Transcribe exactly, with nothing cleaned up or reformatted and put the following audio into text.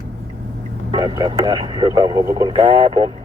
ครับครับนะด้วยความขอบพระคุณครับผม